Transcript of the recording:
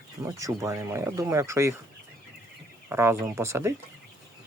Ну, чуба немає. Я думаю, якщо їх разом посадити,